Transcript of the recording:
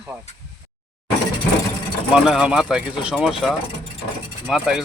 মনে হয় মাথায় কিছু সমস্যা, মাথায়।